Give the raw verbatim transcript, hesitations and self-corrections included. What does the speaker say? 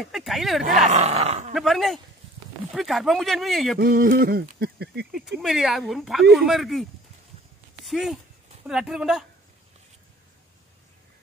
கையில எடுக்கல. என்ன பாருங்க, இப்படி கரப்பாம்பூச்சி அனுப்பி சும்மா ஒரு பார்க்க ஒரு மாதிரி இருக்கு. சீ, ஒரு லெட்டர் கொண்டா.